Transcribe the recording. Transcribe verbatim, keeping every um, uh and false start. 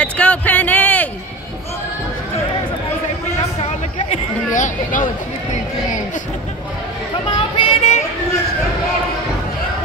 Let's go, Penny! Yeah, no, it's fifteen teams. Come on, Penny!